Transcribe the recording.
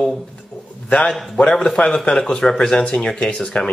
that whatever the Five of Pentacles represents in your case is coming.